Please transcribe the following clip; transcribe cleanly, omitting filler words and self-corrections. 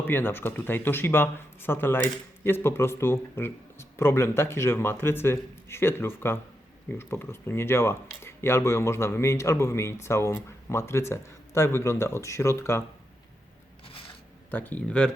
Na przykład tutaj Toshiba Satellite, jest po prostu problem taki, że w matrycy świetlówka już po prostu nie działa. I albo ją można wymienić, albo wymienić całą matrycę. Tak wygląda od środka taki inwerter.